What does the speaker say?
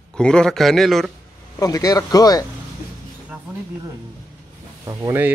Gung roh regane, Lur. Rong dikei rego ya. Plafone piro ya? Plafone.